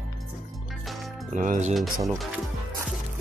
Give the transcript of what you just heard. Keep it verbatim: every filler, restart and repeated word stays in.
Eneka ase salok.